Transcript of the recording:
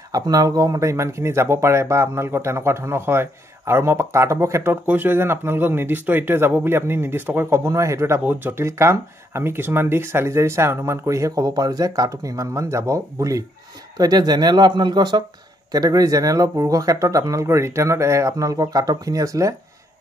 আপোনালোকৰ মতে ইমানখিনি যাব পাৰে বা আপোনালোকৰ তেনেকুৱা ধৰণৰ হয়। আৰু মই কাট অফৰ ক্ষেত্ৰত কৈছোঁৱে যেন আপোনালোকক নিৰ্দিষ্ট এইটোৱে যাব বুলি আপুনি নিৰ্দিষ্টকৈ ক'ব নোৱাৰে, সেইটো এটা বহুত জটিল কাম। আমি কিছুমান দিশ চালি জাৰি চাই অনুমান কৰিহে ক'ব পাৰোঁ যে কাট অফ ইমানমান যাব বুলি। তো এতিয়া জেনেৰেলৰ আপোনালোকৰ চাওক কেটেগৰী, জেনেৰেলৰ পুৰুষৰ ক্ষেত্ৰত আপোনালোকৰ ৰিটাৰ্ণত আপোনালোকৰ কাট অফখিনি আছিলে।